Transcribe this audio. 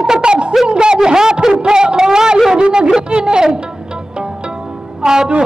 Tetap singgah di hati puak Melayu di negeri ini. Aduh.